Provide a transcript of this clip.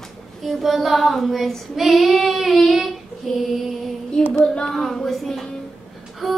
You belong with me. You belong with me.